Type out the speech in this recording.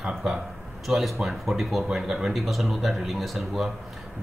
आपका 44 point 44 point का 20% होता है, ट्रेलिंग SL हुआ।